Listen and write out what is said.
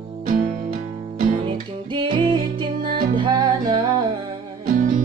Ngunit hindi tinadhana.